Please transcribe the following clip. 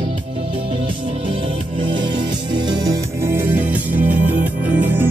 (no speech)